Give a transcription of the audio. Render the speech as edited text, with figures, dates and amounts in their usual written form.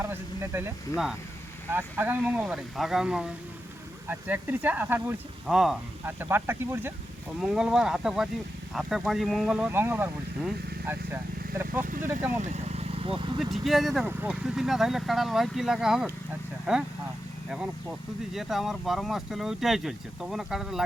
আর বেশি দিন নেই তাইলে? না। আগামী মঙ্গলবারে। আগামী। আচ্ছা, 31শে আষাঢ় পড়ছে। হ্যাঁ। আচ্ছা, বারটা কি পড়ছে? ও মঙ্গলবার, হাতে পাঁচি মঙ্গলবার। মঙ্গলবার পড়ছে। হুম। আচ্ছা, তাহলে প্রস্তুতিটা কেমন দেখছো? প্রস্তুতি ঠিকই আছে। দেখো, প্রস্তুতি না থাকলে কাড়াল ভাই কি লাগা হবে? আচ্ছা। হ্যাঁ। হ্যাঁ। এখন প্রস্তুতি যেটা আমার 12 মাস চলে ওইটাই চলছে, তবে না কাড়াটা।